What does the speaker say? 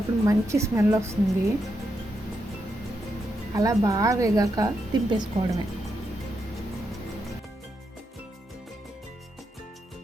మంచి స్మెల్ వస్తుంది. అలా బాగా వేగాక దింపేసుకోవడమే.